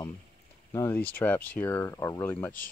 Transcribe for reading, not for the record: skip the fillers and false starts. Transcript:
None of these traps here are really much